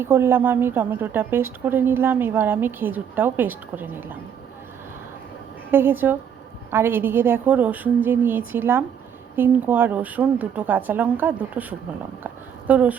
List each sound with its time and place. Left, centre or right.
0.0 s a woman's voice: centre
5.7 s a woman's voice: centre
12.2 s a sound: centre